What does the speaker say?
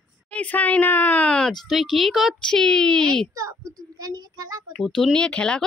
এই সাইনাজ, তুই কি করছিস? পুতুল নিয়ে খেলা।